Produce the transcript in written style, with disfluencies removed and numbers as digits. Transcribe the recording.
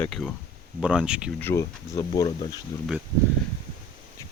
Як його, баранчиків Джо забора далі доробити.